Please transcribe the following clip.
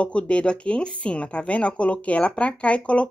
O dedo aqui em cima, tá vendo? Eu coloquei ela pra cá e coloquei.